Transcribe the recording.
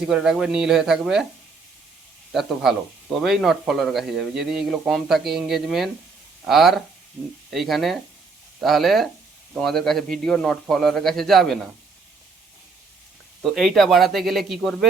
করে রাখবে, নীল হয়ে থাকবে, তা তো ভালো, তবেই not follower কাছে যাবে। যদি এগুলো কম থাকে এঙ্গেজমেন্ট আর এইখানে, তাহলে তোমাদের কাছে ভিডিও not ফলোয়ারের কাছে যাবে না। তো এইটা বাড়াতে গেলে কি করবে?